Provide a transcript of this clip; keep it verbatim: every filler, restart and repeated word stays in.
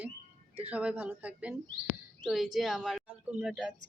তো সবাই ভালো থাকবেন। তো এই যে আমার চাল কুমড়াটা।